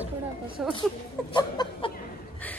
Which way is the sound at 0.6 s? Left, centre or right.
Centre.